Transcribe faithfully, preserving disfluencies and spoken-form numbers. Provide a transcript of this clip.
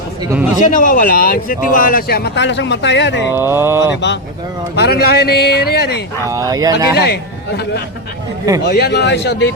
Hindi siya nawawalan kasi tiwala siya. Matalas ang mata yan eh. Oo. O, di ba? Parang lahi ni ano yan eh. Ah, yan ah. Agila eh. O yan mga guys, so dito.